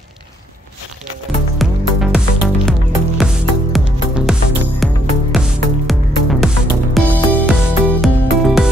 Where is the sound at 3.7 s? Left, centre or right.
Centre.